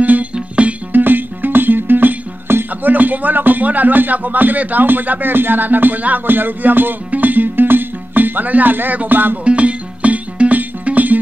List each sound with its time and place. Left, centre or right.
0.0 s music: right
1.0 s music: right
2.9 s speech: right
9.4 s music: right